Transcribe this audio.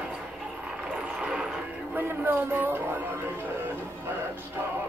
When the normal.